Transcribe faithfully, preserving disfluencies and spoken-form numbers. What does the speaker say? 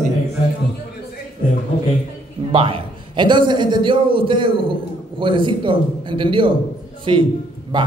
Exacto. Eh, ok. Vaya. Entonces, ¿entendió usted, juececito? ¿Entendió? Sí. Va.